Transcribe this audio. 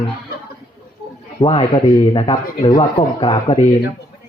ไหว้ก็ดีนะครับ หรือว่าก้มกราบก็ดี